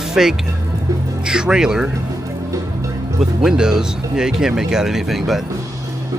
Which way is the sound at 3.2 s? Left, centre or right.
Centre.